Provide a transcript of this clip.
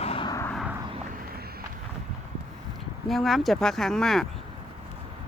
งามๆจะผักหางม้า